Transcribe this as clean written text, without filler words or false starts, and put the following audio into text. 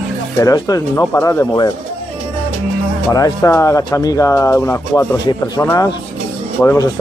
Pero esto es no parar de mover. Para esta gachamiga de unas 4 o 6 personas podemos estar.